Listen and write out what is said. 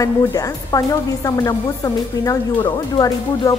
Muda, Spanyol bisa menembus semifinal Euro 2024.